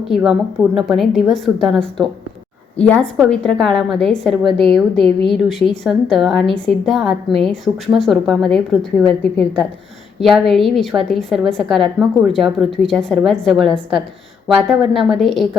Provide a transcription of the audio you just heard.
किंवा मग पूर्णपणे दिवससुद्धा नसतो. याच पवित्र काळामध्ये सर्व देव, देवी, ऋषी, संत आणि सिद्ध आत्मे सूक्ष्म स्वरूपामध्ये पृथ्वीवरती फिरतात. यावेळी विश्वातील सर्व सकारात्मक ऊर्जा पृथ्वीच्या सर्वात जवळ असतात. वातावरणामध्ये एक.